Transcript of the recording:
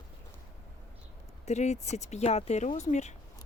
35 розмір.